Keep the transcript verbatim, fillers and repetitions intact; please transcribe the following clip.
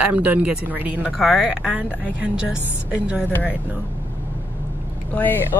I'm done getting ready in the car and I can just enjoy the ride now. Why?